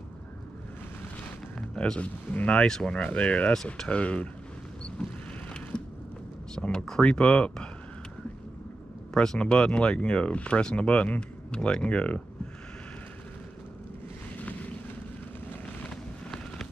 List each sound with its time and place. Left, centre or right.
2.0 s speech: left
2.6 s speech: centre
3.0 s speech: left
5.7 s creak: centre
6.6 s speech: centre
9.1 s speech: centre